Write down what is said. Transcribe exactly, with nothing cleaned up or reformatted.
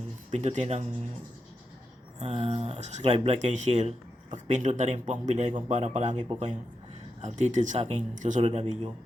Pindutin ang uh, subscribe, like, and share. Pagpindot na rin po ang bell icon para palagi po kayong updated sa aking susunod na video.